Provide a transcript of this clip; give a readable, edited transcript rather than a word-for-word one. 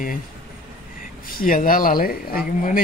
खुसिया जालालै।